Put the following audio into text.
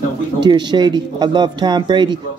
Dear Shady, I love Tom Brady.